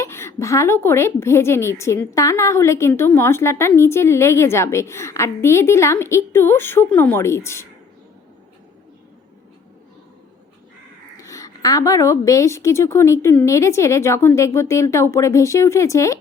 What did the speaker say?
ভালো করে ভেজে নিচ্ছি, তা না হলে কিন্তু মশলাটা নিচে লেগে যাবে। আর দিয়ে দিলাম একটু শুকনো মরিচ। আবারও বেশ কিছুক্ষণ একটু নেড়ে চেড়ে যখন দেখব তেলটা উপরে ভেসে উঠেছে,